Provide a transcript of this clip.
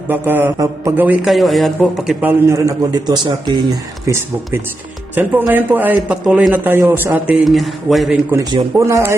Baka paggawi kayo, ayan po, pakipollow nyo rin ako dito sa aking Facebook page. So yan po, ngayon po ay patuloy na tayo sa ating wiring connection. Una ay